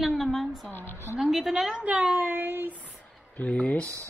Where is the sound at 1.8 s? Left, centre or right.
Right.